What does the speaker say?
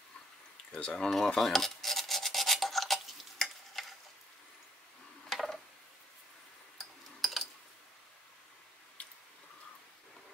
Because I don't know if I am.